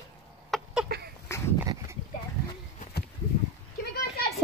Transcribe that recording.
Can we go inside?